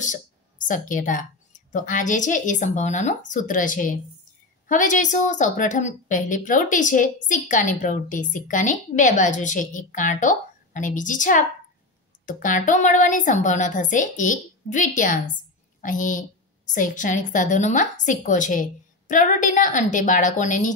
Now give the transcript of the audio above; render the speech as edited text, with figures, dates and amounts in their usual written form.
શક્યતા. તો આ જે છે એ સંભાવનાનું સૂત્ર છે. હવે જોઈશું સૌપ્રથમ પહેલી પ્રવૃત્તિ છે સિક્કાની પ્રવૃત્તિ. સિક્કાની બે બાજુ છે, એક કાંટો અને બીજી છાપ. તો કાંટો મળવાની સંભાવના થશે 1/2. અહીં શૈક્ષણિક સાધનોમાં સિક્કો છે. પ્રવૃત્તિના અંતે બાળકોને